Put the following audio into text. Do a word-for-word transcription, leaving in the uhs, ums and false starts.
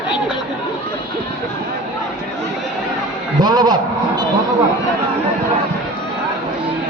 ধন্যবাদ। ধন্যবাদ।